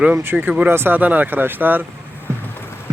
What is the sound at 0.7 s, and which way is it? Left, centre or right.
Speech, right.